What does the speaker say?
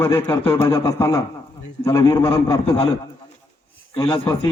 मध्ये कर्तव्य बजावत असताना ज्याला वीरमरण प्राप्त झालं, कैलासवासी.